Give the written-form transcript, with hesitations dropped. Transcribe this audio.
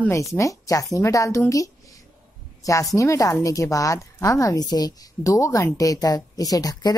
मैं इसमें चाशनी में डाल दूंगी। चाशनी में डालने के बाद हम इसे 2 घंटे तक इसे ढक के।